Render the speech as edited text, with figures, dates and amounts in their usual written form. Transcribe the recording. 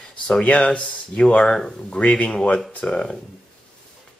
So yes, you are grieving what